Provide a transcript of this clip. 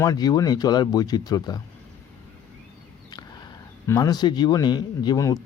আমার জীবনে চলার বৈচিত্র্যতা। মানুষের জীবনে যেমন।